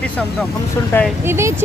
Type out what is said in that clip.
ఉంటాయి. ఇవి.